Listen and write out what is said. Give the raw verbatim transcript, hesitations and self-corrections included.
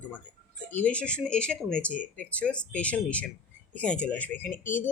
তোমাদের। তো ইভেন্ট সেকশনে এসে তোমরা যে দেখছো স্পেশাল মিশন, এখানে চলে আসবে। এখানে ঈদ।